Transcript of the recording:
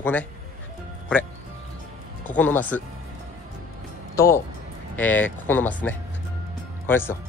ここね、これ、ここのマスと、ここのマスね。これですよ。